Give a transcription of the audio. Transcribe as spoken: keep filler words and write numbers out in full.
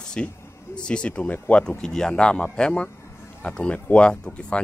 Sisi tumekuwa tukijiandaa mapema na tumekuwa tukifanya.